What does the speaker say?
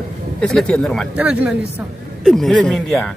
Est-ce que tu es normal? Ne bɛ jumɛn di sisan? Ne bɛ min di yan.